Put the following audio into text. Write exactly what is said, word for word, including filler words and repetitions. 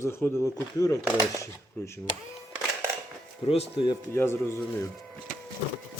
Заходила купюра краще, включимо. Просто я, я зрозумів.